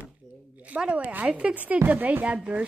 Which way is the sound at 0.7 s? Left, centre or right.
Centre.